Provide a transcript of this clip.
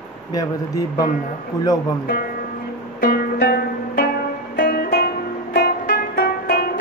بیا به د دې بم نه کولاو بم نه.